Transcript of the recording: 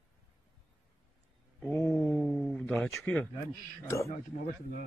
Oo, daha çıkıyor. Yani.